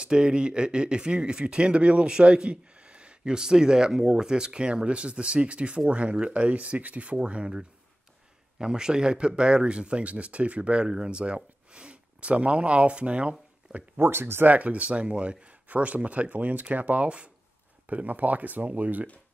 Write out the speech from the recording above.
Steady. If you tend to be a little shaky, you'll see that more with this camera. This is the 6400, A6400. I'm gonna show you how you put batteries and things in this too if your battery runs out. So I'm on off now. It works exactly the same way. First, I'm gonna take the lens cap off, put it in my pocket so I don't lose it.